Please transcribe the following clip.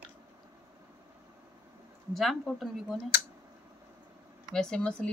जाम cotton भी कोन्या वैसे, muslin.